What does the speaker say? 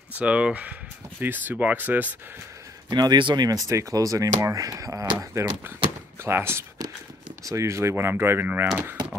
So these two boxes, you know, these don't even stay closed anymore. They don't clasp. So usually when I'm driving around,